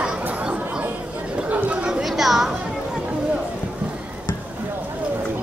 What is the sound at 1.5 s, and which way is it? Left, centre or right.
Chatter, right.